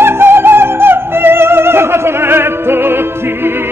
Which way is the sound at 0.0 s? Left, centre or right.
Right.